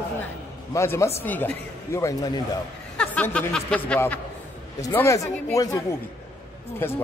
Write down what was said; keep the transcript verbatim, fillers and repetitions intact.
Manje masifika iyoba incane indawo. Sendleleni siphezu kwakho. As long as wenze kubi, siphezu.